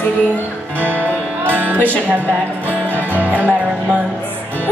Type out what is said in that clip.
CD. We should have back in a matter of months.